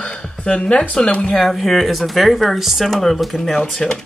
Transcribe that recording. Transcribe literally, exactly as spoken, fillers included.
The next one that we have here is a very, very similar looking nail tip.